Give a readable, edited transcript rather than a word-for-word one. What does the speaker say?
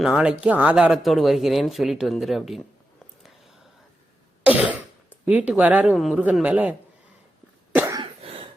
நாளைக்கு ஆதாரத்தோடு வருகிறேன்னு சொல்லிட்டு வந்துரு அப்படின்னு. வீட்டுக்கு வராரு. முருகன் மேலே.